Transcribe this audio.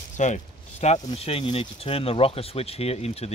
So to start the machine, you need to turn the rocker switch here into